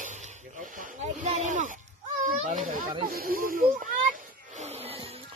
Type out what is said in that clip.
Pares, pares.